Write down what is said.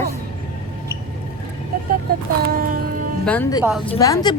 Ben de.